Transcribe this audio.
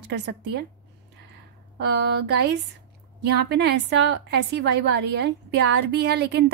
कर सकती है। गाइस यहाँ पे ना ऐसी वाइब आ रही है, प्यार भी है लेकिन।